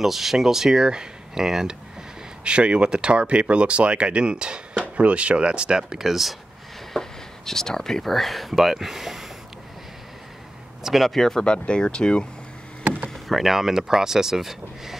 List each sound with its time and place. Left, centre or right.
0.0 s speech: centre
2.4 s speech: right; by 6.3 s centre
6.9 s a sound: centre
8.1 s speech: centre
10.8 s a sound: centre
11.1 s speech: centre
11.4 s speech: left
13.1 s speech: centre